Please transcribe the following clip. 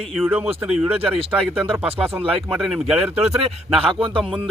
ಈ ವಿಡಿಯೋ ಮುಗಿಸ್ತೀನಿ. ಈ ವಿಡಿಯೋ ಜರ ಇಷ್ಟ ಆಗಿತ್ತು ಅಂದ್ರೆ ಫಸ್ಟ್ ಕ್ಲಾಸ್ ಒಂದು ಲೈಕ್ ಮಾಡ್ರಿ, ನಿಮ್ ಗೆಳೆಯರು ತಿಳಿಸ್ರಿ. ನಾ ಹಾಕುವಂತ ಮುಂದೆ.